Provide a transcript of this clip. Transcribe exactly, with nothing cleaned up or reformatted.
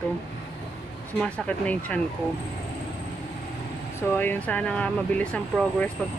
Sumasakit na yung tiyan ko. So, ayun, sana nga mabilis ang progress pag.